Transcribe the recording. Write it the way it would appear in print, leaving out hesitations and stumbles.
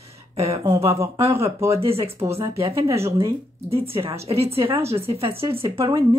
On va avoir un repas, des exposants, puis à la fin de la journée, des tirages. Et les tirages, c'est facile, c'est pas loin de